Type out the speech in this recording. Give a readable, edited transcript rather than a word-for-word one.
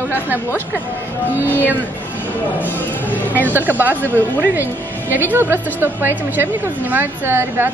Ужасная обложка, и это только базовый уровень. Я видела просто, что по этим учебникам занимаются ребята.